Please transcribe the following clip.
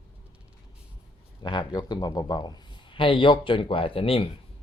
นะครับ ยกขึ้นมาเบาๆ ให้ยกจนกว่าจะนิ่ม